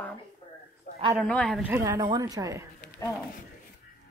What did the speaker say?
I don't know. I haven't tried it. I don't want to try it. Oh.